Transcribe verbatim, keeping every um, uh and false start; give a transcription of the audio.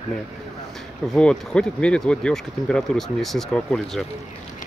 Вот, ходит, мерит вот девушка температуру с медицинского колледжа.